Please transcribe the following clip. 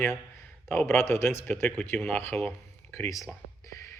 Та обрати один з п'яти кутів нахилу крісла.